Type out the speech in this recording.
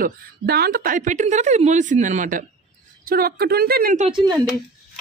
దాంట్లో అది పెట్టిన తర్వాత ఇది మొలిసింది అనమాట. చూడు, ఒక్కటి ఉంటే నింత వచ్చిందండి.